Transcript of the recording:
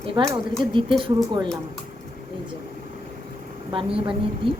এবার ওদেরকে দিতে শুরু করলাম, এই যে বানিয়ে বানিয়ে দিই।